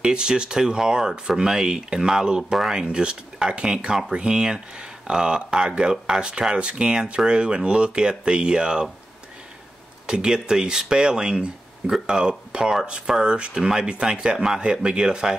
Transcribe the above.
It's just too hard for me and my little brain. Just I can't comprehend. I try to scan through and look at the to get the spelling parts first, and maybe think that might help me get a